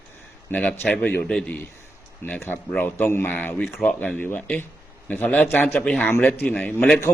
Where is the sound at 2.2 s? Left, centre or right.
Left; by 7.0 s centre.